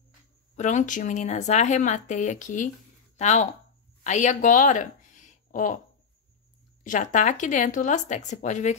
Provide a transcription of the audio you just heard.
Prontinho, meninas, arrematei aqui, tá, ó. Aí agora, ó, já tá aqui dentro o lastex. Você pode ver que